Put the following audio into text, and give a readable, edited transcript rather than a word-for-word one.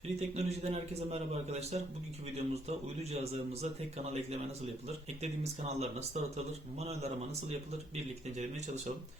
Free Teknoloji'den herkese merhaba arkadaşlar. Bugünkü videomuzda uydu cihazlarımıza tek kanal ekleme nasıl yapılır, eklediğimiz kanallar nasıl aratılır, manuel arama nasıl yapılır birlikte incelemeye çalışalım.